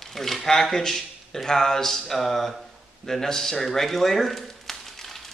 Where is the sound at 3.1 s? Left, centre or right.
Centre.